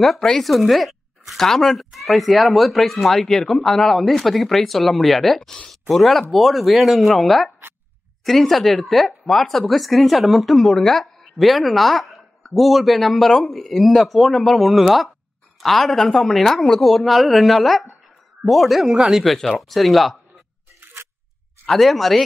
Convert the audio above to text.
Price வந்து component price ஏறும்போது price மாறிட்டே இருக்கும். அதனால் வந்து இப்போதைக்கு ப்ரைஸ் சொல்ல முடியாது. ஒருவேளை போர்டு வேணுங்கிறவங்க ஸ்க்ரீன்ஷாட் எடுத்து வாட்ஸ்அப்புக்கு ஸ்க்ரீன்ஷாட் மட்டும் போடுங்க. வேணும்னா கூகுள் பே நம்பரும் இந்த ஃபோன் நம்பரும் ஒன்று தான். ஆர்டர் கன்ஃபார்ம் பண்ணிங்கன்னா உங்களுக்கு ஒரு நாள் ரெண்டு நாளில் போர்டு உங்களுக்கு அனுப்பி வச்சிடறோம். சரிங்களா? அதே மாதிரி.